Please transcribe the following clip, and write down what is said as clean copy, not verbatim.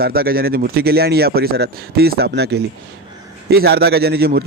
शारदा गजाननाची मूर्ती केली आणि या परिसरात ती स्थापना केली. ही शारदा गजाननाची मूर्ती.